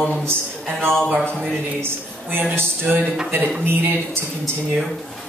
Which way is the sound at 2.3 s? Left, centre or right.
Right.